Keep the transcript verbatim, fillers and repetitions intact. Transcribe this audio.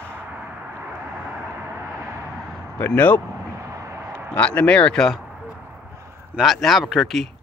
But nope, not in America. Not in Albuquerque.